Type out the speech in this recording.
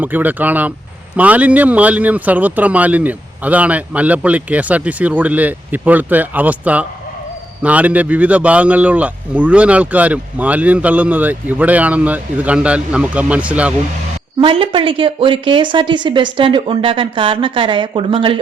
നമുക്കിവിടെ കാണാം. മാലിന്യം, മാലിന്യം, സർവത്ര മാലിന്യം. അതാണ് മല്ലപ്പള്ളി KSRTC റോഡിലെ ഇപ്പോഴത്തെ അവസ്ഥ. നാടിന്റെ വിവിധ ഭാഗങ്ങളിലുള്ള മുഴുവൻ ആൾക്കാരും മാലിന്യം തള്ളുന്നത് ഇവിടെയാണെന്ന് ഇത് കണ്ടാൽ നമുക്ക് മനസ്സിലാകും. മല്ലപ്പള്ളിക്ക് ഒരു KSRTC bus stand ഉണ്ടാകാൻ കാരണക്കാരായ കുടുംബങ്ങളിൽ.